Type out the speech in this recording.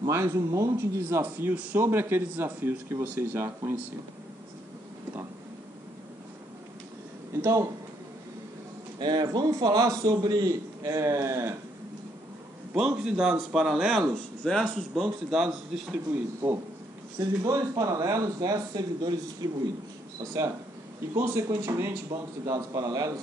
Mais um monte de desafios sobre aqueles desafios que vocês já conheciam. Tá? Então, vamos falar sobre bancos de dados paralelos versus bancos de dados distribuídos. Ou servidores paralelos versus servidores distribuídos, tá certo? E, consequentemente, bancos de dados paralelos.